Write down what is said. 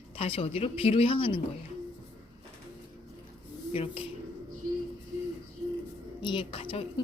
다시 어디로? B로 향하는 거예요. 이렇게 이해 가죠?